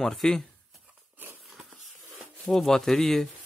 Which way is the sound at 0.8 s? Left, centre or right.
Right.